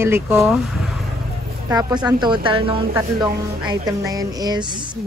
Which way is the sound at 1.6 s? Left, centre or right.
Centre.